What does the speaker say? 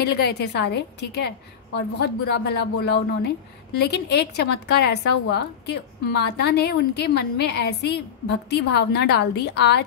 मिल गए थे सारे, ठीक है, और बहुत बुरा भला बोला उन्होंने। लेकिन एक चमत्कार ऐसा हुआ कि माता ने उनके मन में ऐसी भक्ति भावना डाल दी। आज।